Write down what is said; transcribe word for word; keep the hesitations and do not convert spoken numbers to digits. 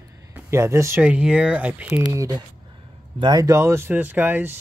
Yeah, this right here, I paid nine dollars for this, guys.